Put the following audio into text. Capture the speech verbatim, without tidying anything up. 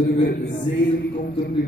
Nummer zeven komt er nu.